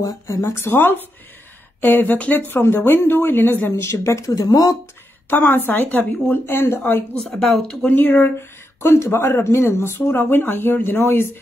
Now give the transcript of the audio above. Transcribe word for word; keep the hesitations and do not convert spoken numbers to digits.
ماكس هولف، uh, that led from the window، اللي نازلة من الشباك، to the moat. طبعا ساعتها بيقول and I was about to go nearer، كنت بقرب من الماسورة، when I heard the noise.